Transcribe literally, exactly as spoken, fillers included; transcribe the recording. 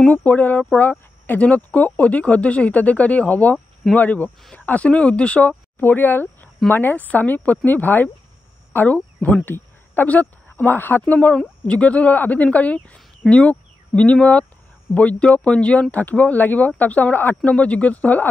কোনো পৰিয়ালৰ পৰা এজনতকৈ অধিক সদস্য হিতাধিকাৰী হ'ব নোৱাৰিব। আঁচনিৰ উদ্দেশ্য পৰিয়াল মানে স্বামী, পত্নী, ভাই আৰু ভণ্টি। তাৰপিছত আমাৰ সাত নম্বৰ যোগ্যতা হ'ল আবেদনকাৰী নিয়োগ বিনিময়ত বৈধ পঞ্জীয়ন থাকিব লাগিব। তাৰপিছত আমাৰ আঠ নম্বৰ যোগ্যতাটো হ'ল।